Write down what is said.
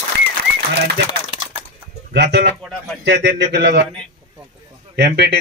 మరి అంతేకాదు, గతంలో కూడా పంచాయతీ ఎన్నికల్లో కానీ ఎంపీటీ.